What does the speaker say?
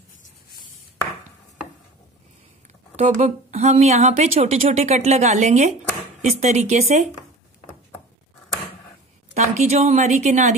तो अब हम यहाँ पे छोटे छोटे कट लगा लेंगे इस तरीके से, ताकि जो हमारी किनारी।